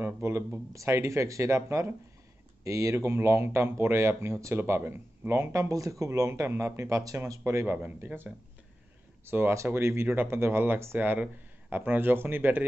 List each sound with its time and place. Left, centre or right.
0.0 s speech: right
7.4 s speech: right
7.7 s speech: right